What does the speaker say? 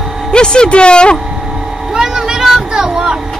Yes, you do. We're in the middle of the walk.